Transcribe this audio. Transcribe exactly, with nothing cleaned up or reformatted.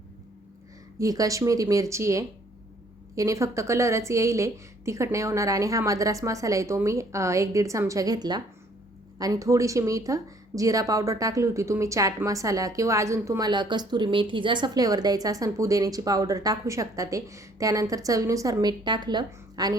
ही काश्मीरी मिरची आहे, याने फक्त कलरच येईल, तिखट नाही होणार. आणि हा मद्रास मसाला आहे तो मी एक दीड चमचा घेतला. आणि थोडीशी मी इथं जिरा पावडर टाकली होती. तुम्ही चाट मसाला किंवा अजून तुम्हाला कस्तुरी मेथी जसा फ्लेवर द्यायचा असेल पुदिन्याची पावडर टाकू शकता ते. त्यानंतर चवीनुसार मीठ टाकलं आणि.